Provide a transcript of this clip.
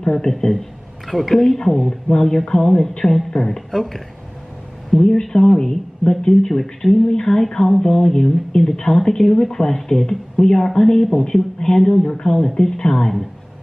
Purposes. Okay. Please hold while your call is transferred. Okay. We're sorry, but due to extremely high call volume in the topic you requested, we are unable to handle your call at this time.